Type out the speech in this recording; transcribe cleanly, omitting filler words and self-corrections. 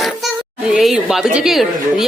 এই বাবি যে।